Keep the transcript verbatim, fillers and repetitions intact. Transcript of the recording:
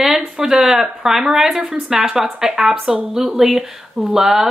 And for the Primerizer from Smashbox, I absolutely love.